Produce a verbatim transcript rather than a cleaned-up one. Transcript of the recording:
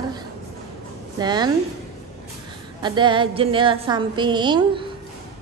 Dan ada jendela samping.